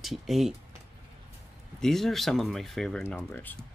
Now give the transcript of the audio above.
28. These are some of my favorite numbers.